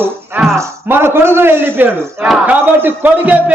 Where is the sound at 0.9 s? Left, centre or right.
Right.